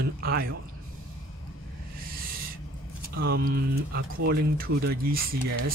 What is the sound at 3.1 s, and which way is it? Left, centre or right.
Speech, right.